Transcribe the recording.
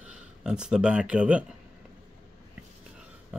That's the back of it.